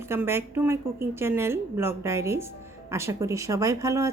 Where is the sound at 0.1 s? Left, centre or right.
Centre.